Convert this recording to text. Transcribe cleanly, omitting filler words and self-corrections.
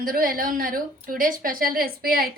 అందరూ ఎలా ఉన్నారు? Today special recipe అయితే.